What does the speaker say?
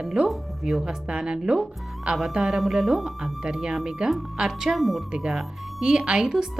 వ్యూహస్థానంలో, అవతారములలో అంతర్యామిగా, అర్చామూర్తిగా ఈ 5.